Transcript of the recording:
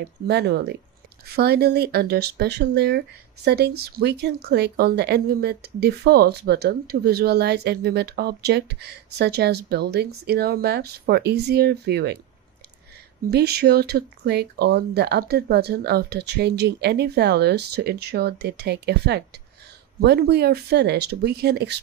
Manually. Finally, under Special Layer Settings, we can click on the ENVI-met Defaults button to visualize ENVI-met objects such as buildings in our maps for easier viewing. Be sure to click on the Update button after changing any values to ensure they take effect. When we are finished, we can